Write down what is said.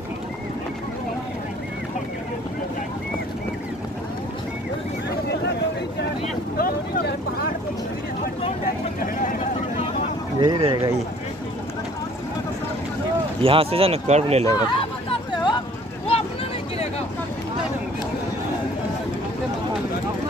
यही रहेगा ये। यहाँ से जाना कर्व ले लेगा। वो अपना नहीं गिरेगा।